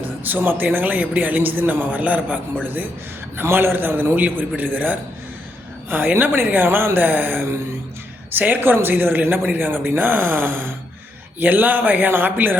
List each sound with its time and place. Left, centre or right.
0.3 s speech: right
3.3 s speech: right